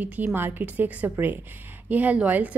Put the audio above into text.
थी मार्केट से एक स्प्रे, यह है लॉयल।